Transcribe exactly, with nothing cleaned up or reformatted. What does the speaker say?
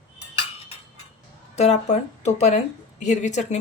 तर आपण तोपर्यंत हिरवी चटणी.